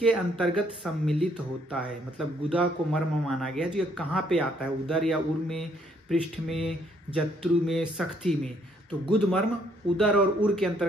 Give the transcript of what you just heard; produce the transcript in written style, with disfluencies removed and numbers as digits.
के अंतर्गत सम्मिलित होता है? मतलब गुदा को मर्म माना गया है, तो ये कहाँ पे आता है? उदर या उर में, पृष्ठ में, जत्रु में, सख्ती में। तो गुद मर्म उदर और उर के अंतर्गत।